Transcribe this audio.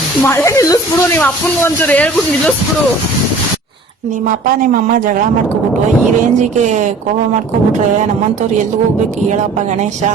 ಮಳೆ ನಿಲ್ಲಿಸ್ಬಿಡು, ನಿಮ್ಮ ಅಪ್ಪನ್ಗೆ ಒಂಚೂರು ಹೇಳ್ಬಿಟ್ಟು ನಿಲ್ಲಿಸ್ಬಿಡು. ನಿಮ್ಮಪ್ಪ ನಿಮ್ಮಮ್ಮ ಜಗಳ ಮಾಡ್ಕೊಬಿಟ್ಟು ಈ ರೇಂಜಿಗೆ ಕೋಪ ಮಾಡ್ಕೊಬಿಟ್ರೆ ನಮ್ಮಂಥವ್ರು ಎಲ್ಲಿಗೆ ಹೋಗ್ಬೇಕು ಹೇಳಪ್ಪ ಗಣೇಶ.